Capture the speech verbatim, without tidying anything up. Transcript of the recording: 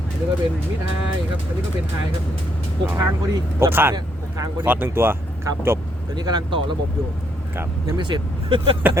อันนี้ก็เป็น mid high ครับ อันนี้ก็เป็น high ครับหกทางพอดี หกทาง หกทางพอดี คอร์สหนึ่งตัว ครับ จบ ตอนนี้กำลังต่อระบบอยู่ ครับ ยังไม่เสร็จ